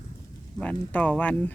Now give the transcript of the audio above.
วันต่อวัน